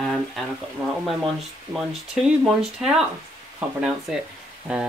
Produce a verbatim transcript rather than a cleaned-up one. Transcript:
Um, and I've got my all my Monge, Mange two, Mange Tout, can't pronounce it. Uh,